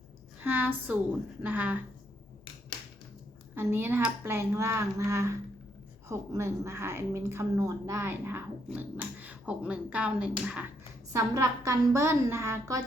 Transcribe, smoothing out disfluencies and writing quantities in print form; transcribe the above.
50 นะคะ อันนี้นะคะแปลงร่างนะคะ61 นะคะแอดมินคำนวณได้นะคะ61 นะ6191 นะคะสำหรับกันเบิ้ลนะคะก็